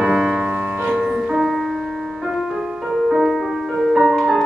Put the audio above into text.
(no speech)